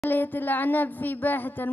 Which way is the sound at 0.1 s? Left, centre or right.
Left.